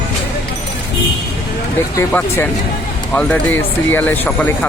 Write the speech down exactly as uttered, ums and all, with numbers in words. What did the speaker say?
দেখতেই পাচ্ছেন, অলরেডি সিরিয়ালে সকলে।